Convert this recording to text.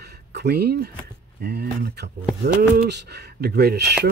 Queen, and a couple of those. The Greatest Show.